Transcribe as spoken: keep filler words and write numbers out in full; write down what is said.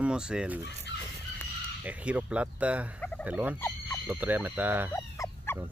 El, el giro plata pelón. El otro día me estaba.